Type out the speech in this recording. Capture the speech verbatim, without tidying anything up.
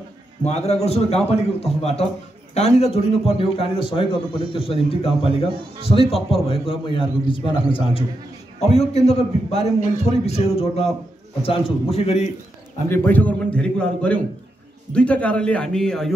म आग्रह गर्छु र गाउँपालिकाको तर्फबाट कहाँनिर जोडिनु पर्ने हो, कहाँनिर सहयोग गर्नुपर्ने हो, त्यसको निम्ति गाउँपालिका सधैँ तत्पर भएको कुरा म यहाँहरूको बिचमा राख्न चाहन्छु। अब यो केन्द्रको बारेमा मैले थोरै विषयहरू जोड्न चाहन्छु। मुख्य गरी हामीले बैठकहरू पनि धेरै कुराहरू गऱ्यौँ। दुईवटा कारणले हामी यो।